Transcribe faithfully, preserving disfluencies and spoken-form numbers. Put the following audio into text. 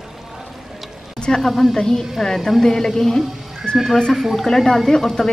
अच्छा, अब हम दही दम देने लगे हैं। इसमें थोड़ा सा फूड कलर डाल दें और तवे।